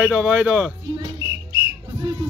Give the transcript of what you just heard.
Weiter, weiter.